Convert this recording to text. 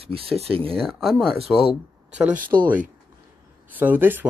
To be sitting here, I might as well tell a story. So this